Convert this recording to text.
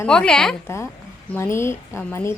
ಹೋಗ್ಲೇ? ಆಗುತ್ತಾ ಮನಿ ಮನಿ.